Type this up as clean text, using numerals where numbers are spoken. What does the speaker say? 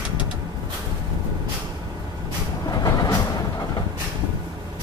(no speech)